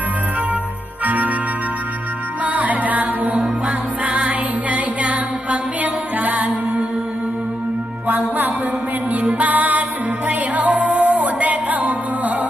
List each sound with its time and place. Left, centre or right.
1.0 s organ: right
2.4 s music: right
8.0 s music: right